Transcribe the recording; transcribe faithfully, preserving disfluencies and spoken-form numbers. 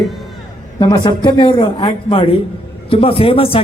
ನಮ್ಮ ಸಪ್ತಮಿ ಅವರು ಆ್ಯಕ್ಟ್ ಮಾಡಿ ತುಂಬ ಫೇಮಸ್.